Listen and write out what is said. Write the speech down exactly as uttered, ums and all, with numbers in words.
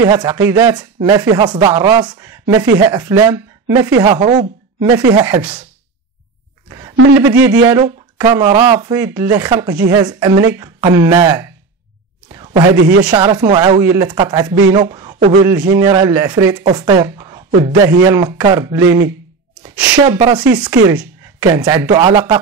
فيها تعقيدات، ما فيها صداع الراس، ما فيها أفلام، ما فيها هروب، ما فيها حبس. من البداية ديالو كان رافض لخلق جهاز أمني قماع، وهذه هي شعرة معاوية اللي تقطعت بينه وبين الجنرال العفريت أوفقير والداهية المكار دليمي. الشاب راسي سكيرج كانت عنده علاقة.